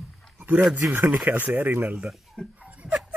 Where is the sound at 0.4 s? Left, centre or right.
Right.